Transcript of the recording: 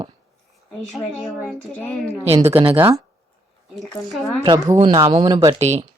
ఐశ్వర్యవంతుడై ఉన్నాడు. ఎందుకనగా ఎందుకనగా ప్రభువు నామమును బట్టి.